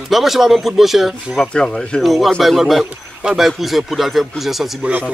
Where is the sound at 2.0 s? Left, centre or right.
Centre.